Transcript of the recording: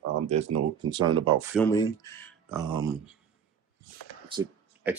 There's no concern about filming. It's an